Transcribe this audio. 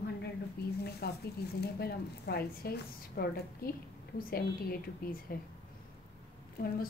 200 rupees में काफ़ी reasonable price है इस प्रोडक्ट की, 278 रुपीज़ है। ऑलमोस्ट।